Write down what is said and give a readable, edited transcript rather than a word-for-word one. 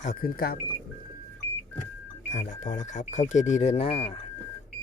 เอาขึ้นกลับ เอาละพอแล้วครับ เข้าเกียร์ D เดินหน้า